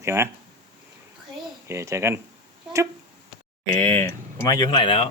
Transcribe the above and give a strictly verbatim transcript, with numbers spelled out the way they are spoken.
เคไหม โอเค โอเคเจอกันจุ๊บโอเคคุณมาอายุเท่าไหร่แล้ว